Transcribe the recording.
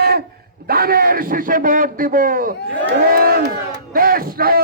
ধানের শীষে ভোট দিব এবং দেশ।